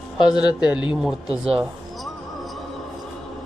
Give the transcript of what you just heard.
Hazrat Ali Murtaza.